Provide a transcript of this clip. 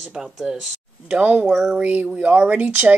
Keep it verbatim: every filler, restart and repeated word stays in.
About this. Don't worry, we already checked.